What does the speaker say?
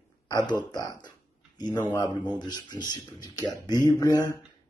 adotado e não abre mão desse princípio de que a Bíblia